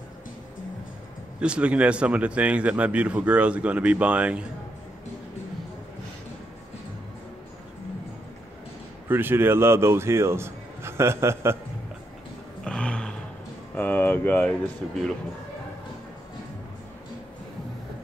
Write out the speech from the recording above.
Just looking at some of the things that my beautiful girls are going to be buying. Pretty sure they'll love those heels. Oh God, it's just too beautiful.